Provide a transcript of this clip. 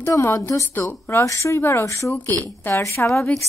মধ্যস্থ হ্রস্বই বা হ্রস্বউকে তার স্বাভাবিক।